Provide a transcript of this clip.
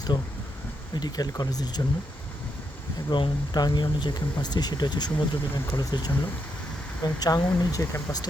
Medical কলেজের জন্য এবং টাংইয়নে যে ক্যাম্পাসটি সেটা হচ্ছে সমুদ্র বিজ্ঞান কলেজের জন্য এবং চাংওনে যে ক্যাম্পাসটি।